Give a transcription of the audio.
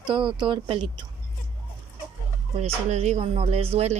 Todo el pelito. Por eso les digo, no les duele.